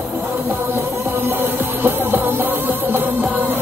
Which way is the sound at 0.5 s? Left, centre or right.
Right.